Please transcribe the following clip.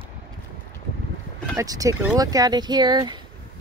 Let's take a look at it here.